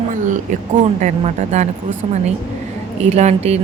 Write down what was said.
ఎక్కువ ఉంటాయన్నమాట. దానికోసమని ఇలాంటి.